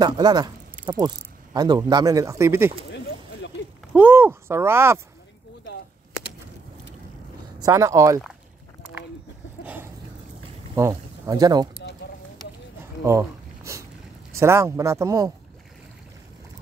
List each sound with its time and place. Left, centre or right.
0.0 s speech: centre
2.9 s a sound: left
3.9 s speech: centre
7.6 s speech: centre
10.8 s speech: centre
13.0 s a sound: centre
14.3 s speech: centre